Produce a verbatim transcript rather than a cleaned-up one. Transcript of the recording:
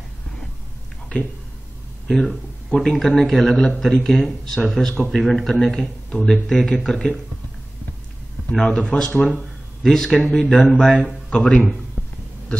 Okay, फिर coating करने के अलग अलग तरीके हैं सरफेस को प्रिवेंट करने के, तो देखते हैं एक एक करके। Now the first one, this can be done by covering the